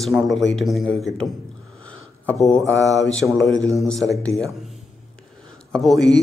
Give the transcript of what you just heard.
റേറ്റിന് നിങ്ങൾക്ക് കിട്ടും. അപ്പോൾ ആവശ്യമുള്ളവർ ഇതിൽ നിന്ന് സെലക്ട് ചെയ്യുക. അപ്പോൾ ഈ